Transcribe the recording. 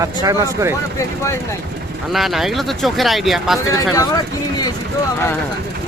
5-6 মাস করে। কোনো বেশি বয়স নাই। না না, এগুলো তো চোখের আইডিয়া, 5 থেকে 6 মাস। আমরা কিনে নিয়েছি তো আমরা। হ্যাঁ।